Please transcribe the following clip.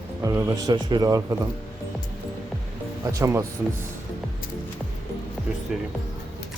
Arkadaşlar, şöyle arkadan açamazsınız. Göstereyim.